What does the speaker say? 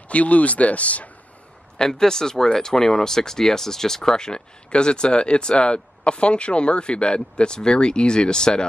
You lose this. And this is where that 2106DS is just crushing it, because it's a functional Murphy bed that's very easy to set up.